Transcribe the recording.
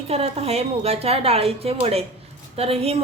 करत आहे मुगाच्या डाळीचे वडे. तर ही.